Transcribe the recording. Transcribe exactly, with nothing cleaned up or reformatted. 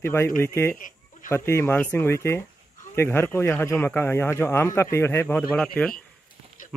By Uikey पति मानसिंह उइके के घर को यह जो मकान, यह जो आम का पेड़ है, बहुत बड़ा पेड़।